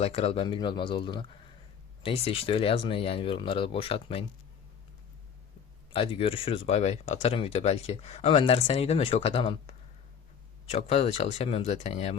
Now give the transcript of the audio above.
Kral, ben bilmiyordum az olduğunu. Neyse işte öyle yazmayın yani, yorumlara da boş atmayın. Hadi görüşürüz, bay bay. Atarım video belki. Ama ben dershaneye gidiyorum da çok atamam. Çok fazla çalışamıyorum zaten ya.